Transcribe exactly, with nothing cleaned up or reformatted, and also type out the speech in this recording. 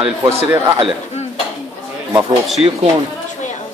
ال posterior أعلى. المفروض شو يكون؟